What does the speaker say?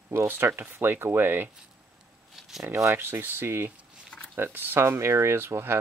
will start to flake away, and you'll actually see that some areas will have